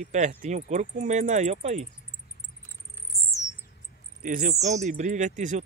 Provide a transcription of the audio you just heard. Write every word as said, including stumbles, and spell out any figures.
Pertinho, o couro comendo aí, ó, aí. Tiziu cão de briga, Tiziu.